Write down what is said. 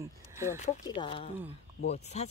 그건 토끼가 뭐.